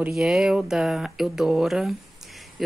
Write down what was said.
Muriel, da Eudora.